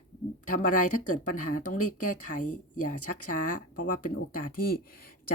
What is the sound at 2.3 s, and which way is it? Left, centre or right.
A woman's voice, left.